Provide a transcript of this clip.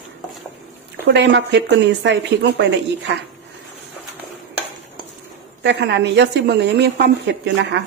ผู้ใดมักเผ็ดกว่านี้ใส่พริกลงไปได้อีกค่ะ แต่ขณะนี้ยอดซิมเบิ่งก็ยังมีความเผ็ดอยู่นะคะ